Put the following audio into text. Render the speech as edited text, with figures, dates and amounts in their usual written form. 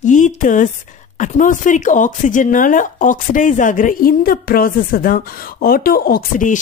Ethers atmospheric ஆக்சிஜனால் oxidise ஆகிற இந்த ப்ராசஸை தான் ஆட்டோ ஆக்சிடேஷன்.